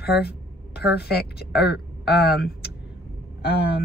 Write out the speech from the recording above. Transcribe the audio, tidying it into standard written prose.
Perfect, or